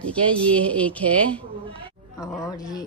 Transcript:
ठीक है, ये एक है और ये।